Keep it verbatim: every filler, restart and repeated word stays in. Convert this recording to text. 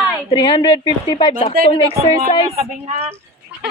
three hundred fifty-five. Saktong exercise.